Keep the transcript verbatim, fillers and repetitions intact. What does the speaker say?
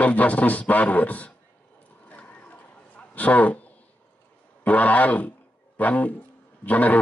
Justice warriors. So you are all young generation.